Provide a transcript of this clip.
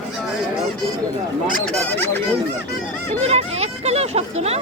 কিন্তু এককালেও শক্ত না।